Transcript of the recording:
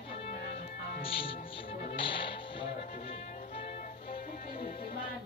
ทำงานไป ว่า ถ้ากินอยู่ที่บ้าน